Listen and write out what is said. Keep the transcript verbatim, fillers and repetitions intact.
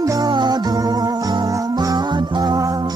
Dumad.